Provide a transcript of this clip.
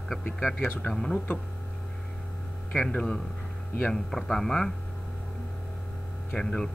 Ketika dia sudah menutup candle yang pertama, candle.